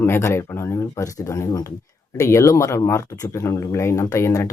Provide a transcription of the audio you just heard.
మేఘాలు ఏర్పడడం అనేది పరిస్థితి అనేది ఉంటుంది. అంటే ఎల్లో మార్క్ చూపిస్తున్న లైన్ అంతా ఏంటంటే.